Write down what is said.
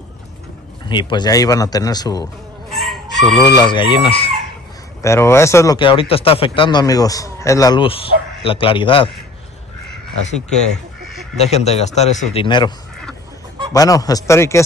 Y pues ya iban a tener su luz las gallinas. Pero eso es lo que ahorita está afectando, amigos, es la luz, la claridad. Así que dejen de gastar ese dinero. Bueno, espero que